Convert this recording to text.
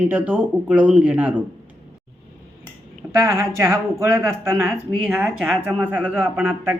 मिनटं तो उकळवून घेणार आहोत. आता हा चहा उकळत असतानाच मी हा चहाचा मसाला जो आपण आत्ता